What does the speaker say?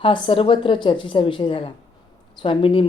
हा सर्वत्र चर्चेचा विषय झाला. स्वामींनी.